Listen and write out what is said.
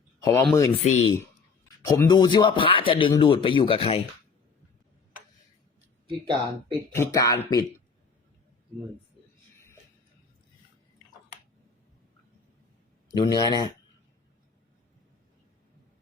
ผมเอา14,000ผมดูซิว่าพระจะดึงดูดไปอยู่กับใคร พี่การปิดครับ พิการปิด 14,000 ดูเนื้อนะ